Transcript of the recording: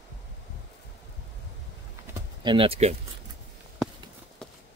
And that's good.